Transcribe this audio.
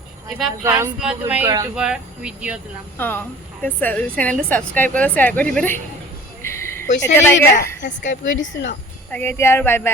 এইবাৰ ফাৰ্ষ্ট মই তোমাৰ ইউটিউবৰ ভিডিঅ' ওলাম। অঁ, চেনেলটো ছাবস্ক্ৰাইব কৰিব, শ্বেয়াৰ কৰি দিবা দেই। পইচা এতিয়া তাকে। দিবা, ছাবস্ক্ৰাইব কৰি দিছোঁ ন। তাকে এতিয়া আৰু বাই বাই।